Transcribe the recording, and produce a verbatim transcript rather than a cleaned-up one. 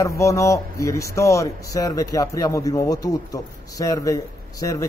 Servono i ristori, serve che apriamo di nuovo tutto, serve, serve.